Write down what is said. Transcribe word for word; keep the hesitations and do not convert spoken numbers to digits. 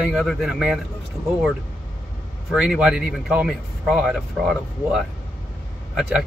Other than a man that loves the Lord for anybody to even call me a fraud. A fraud of what? I, I